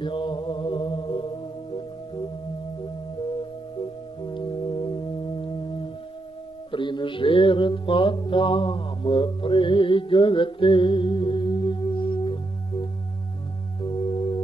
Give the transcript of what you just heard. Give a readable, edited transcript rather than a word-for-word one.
Prin jertfa ta mă pregătesc.